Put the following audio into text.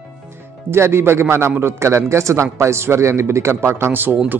Jadi bagaimana menurut kalian guys tentang Paisware yang diberikan Park Hang-seo untuk